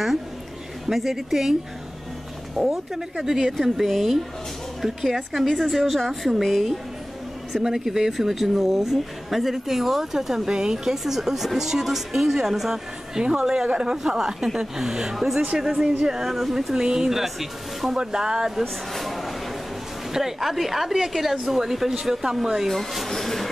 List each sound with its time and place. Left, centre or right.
0.8 s speech: centre
2.5 s speech: centre
3.8 s speech: centre
7.6 s speech: centre
15.5 s speech: right
16.3 s speech: centre
16.7 s speech: centre
17.2 s speech: centre
17.9 s speech: right
18.6 s a sound: centre
20.1 s speech: centre
22.7 s speech: centre